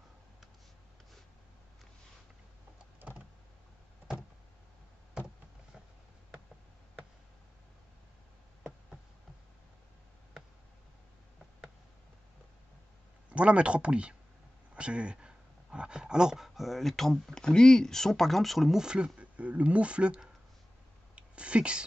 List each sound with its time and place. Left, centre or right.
13.3 s speech: right; by 18.8 s centre
18.8 s speech: centre
21.1 s a sound: right